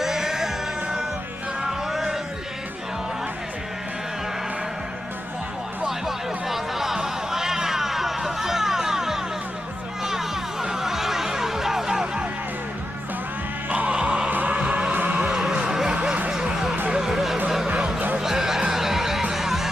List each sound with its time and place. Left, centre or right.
0.0 s music: centre
5.9 s chatter: centre
10.0 s music: centre
13.7 s music: right
15.1 s music: centre
16.3 s a sound: centre
16.9 s music: centre
17.6 s music: right
18.1 s music: centre